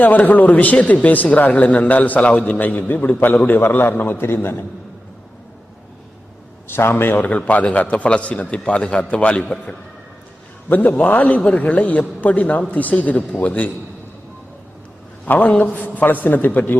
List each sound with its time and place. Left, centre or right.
0.0 s a man's voice: left
6.7 s a man's voice: left
7.2 s a man's voice: left
10.7 s a man's voice: left
15.3 s a man's voice: left